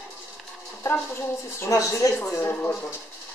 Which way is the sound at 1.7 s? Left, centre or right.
Left.